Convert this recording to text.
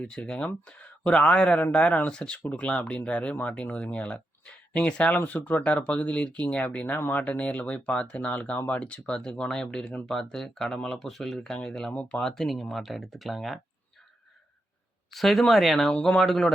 தெரிவிச்சிருக்காங்க. ஒரு 1000 2000 அனுசரித்து கொடுக்கலாம் அப்படின்றாரு மாட்டின் உரிமையாளர். நீங்கள் சேலம் சுற்று வட்டார பகுதியில் இருக்கீங்க அப்படின்னா மாட்டை நேரில் போய் பார்த்து 4 காம்பை அடித்து பார்த்து குணம் எப்படி இருக்குன்னு பார்த்து கடை மலப்பு சொல்லியிருக்காங்க, இதெல்லாமும் பார்த்து நீங்கள் மாட்டை எடுத்துக்கலாங்க. ஸோ இது மாதிரியான உங்கள் மாடுகளோட